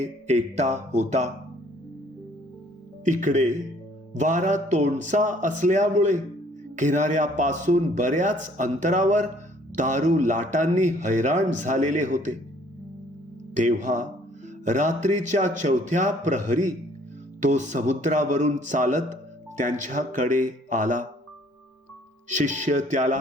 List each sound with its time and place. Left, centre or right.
0.0 s a man's voice: right
3.0 s a man's voice: right
13.5 s a man's voice: right
22.3 s a man's voice: right